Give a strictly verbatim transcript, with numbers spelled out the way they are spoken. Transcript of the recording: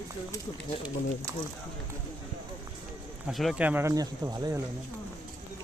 আসলে ক্যামেরাটা নিয়ে আসলে তো ভালোই হলো না।